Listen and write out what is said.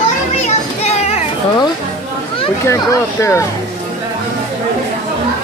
What are we up there? Huh? We can't go up there.